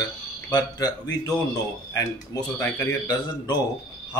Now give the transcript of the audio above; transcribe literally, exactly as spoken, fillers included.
But uh, we don't know, and most of the time Kania doesn't know.